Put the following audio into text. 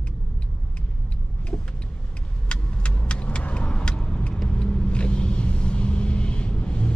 (no speech)